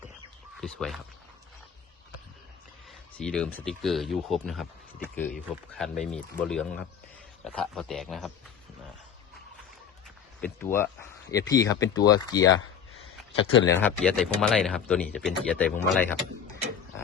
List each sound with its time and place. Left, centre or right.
0.5 s speech: centre
3.2 s speech: centre
10.4 s speech: centre
13.7 s speech: centre